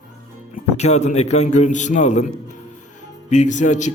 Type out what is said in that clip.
Bu kağıdın ekran görüntüsünü alın. Bilgisayar açık.